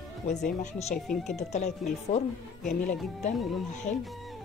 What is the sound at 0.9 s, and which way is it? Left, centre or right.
Speech, centre.